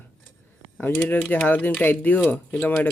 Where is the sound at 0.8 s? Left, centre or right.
Left.